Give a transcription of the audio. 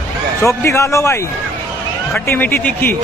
Chop दिखा लो भाई, खट्टी मीठी तीखी।